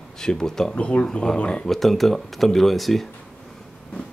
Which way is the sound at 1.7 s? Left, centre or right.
Centre.